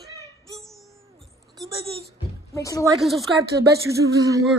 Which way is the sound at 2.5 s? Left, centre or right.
Centre.